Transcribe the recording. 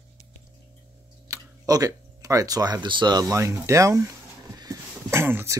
Okay, all right, so I have this lying down. Let's see.